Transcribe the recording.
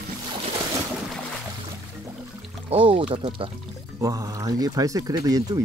어우, 잡혔다. 와, 이게 발색 그래도 얘는 좀.